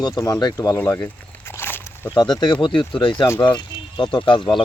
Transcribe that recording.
গুণগত মানটা একটু ভালো লাগে। তো তাদের থেকে প্রতি উত্তর আইছে আমরা তত কাজ ভালো।